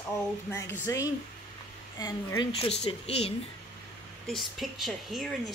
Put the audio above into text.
Old magazine, and we're interested in this picture here in this.